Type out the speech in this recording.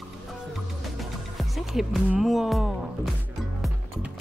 星期五喎。